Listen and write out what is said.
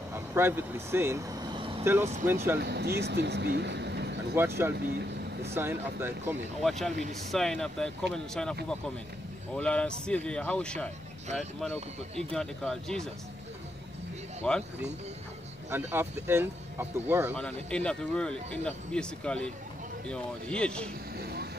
And privately saying, Tell us when shall these things be, and what shall be the sign of thy coming? And what shall be the sign of thy coming, the sign of overcoming? O Lord and Savior, Yahushua, right? The man who people ignorantly call Jesus. What? And of the end of the world. And at the end of the world, the end of basically, you know, the age.